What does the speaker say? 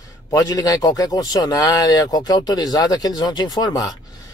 Pode ligar em qualquer concessionária, qualquer autorizada que eles vão te informar.